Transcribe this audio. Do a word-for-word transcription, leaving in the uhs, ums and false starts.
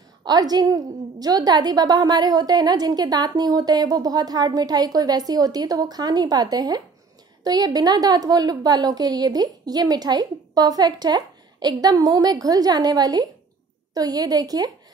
और जिन जो दादी बाबा हमारे होते हैं ना, जिनके दांत नहीं होते हैं, वो बहुत हार्ड मिठाई कोई वैसी होती है तो वो खा नहीं पाते हैं, तो ये बिना दांत वालों के लिए भी ये मिठाई परफेक्ट है, एकदम मुंह में घुल जाने वाली। तो ये देखिए।